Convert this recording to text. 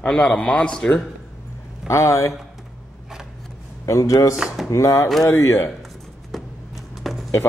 I'm not a monster. I am just not ready yet. If